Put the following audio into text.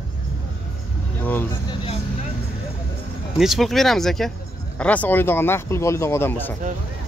Bo'ldi. Necha pul qilib beramiz, aka? Rost oladigan, naqd pulga oladigan odam bo'lsa.